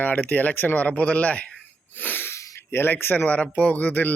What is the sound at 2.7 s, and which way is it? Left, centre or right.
A man's voice, left.